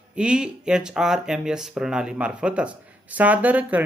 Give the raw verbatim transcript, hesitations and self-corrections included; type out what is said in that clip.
E H R M S प्रणालीमार्फतच सादर करणे.